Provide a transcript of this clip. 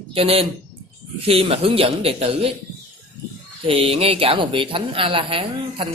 Cho nên khi mà hướng dẫn đệ tử ấy, thì ngay cả một vị thánh A-la-hán thanh.